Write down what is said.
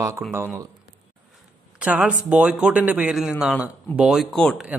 വാക്കുണ്ടാവുന്നത്. Charles ബോയ്ക്കോട്ടിന്റെ പേരിൽ നിന്നാണ് boycott.